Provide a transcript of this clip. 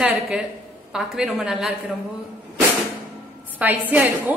இருக்கு, பார்க்கவே ரொம்ப நல்லா இருக்கு, ரொம்ப ஸ்பைசியா இருக்கும்.